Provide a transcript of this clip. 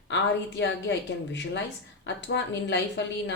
ಆ ರೀತಿಯಾಗಿ I can visualise. ಅಥವಾ ನಿನ್ನ ಲೈಫಲ್ಲಿ.